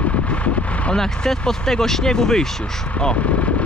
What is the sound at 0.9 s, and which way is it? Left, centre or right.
Speech, centre.